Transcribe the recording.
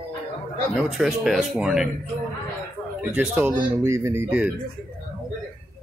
No trespass warning. They just told him to leave and he did.